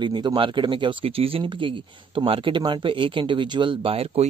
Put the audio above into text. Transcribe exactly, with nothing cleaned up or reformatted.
खरीदनी, तो मार्केट में क्या उसकी चीज़ ही नहीं बिकेगी? तो मार्केट डिमांड पे एक इंडिविजुअल बायर कोई।